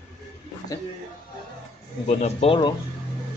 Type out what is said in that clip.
Okay, I'm gonna borrow.